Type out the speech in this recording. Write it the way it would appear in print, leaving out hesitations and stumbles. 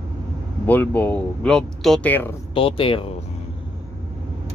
Volvo Globetrotter. Totter.